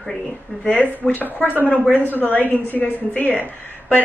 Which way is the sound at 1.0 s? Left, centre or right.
Left.